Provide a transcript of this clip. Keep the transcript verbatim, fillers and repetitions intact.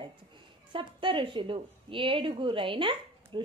సప్త ఋషులు, ఏడుగురైన.